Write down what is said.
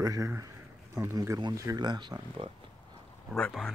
Right here. Found some good ones here last time, but we're right behind.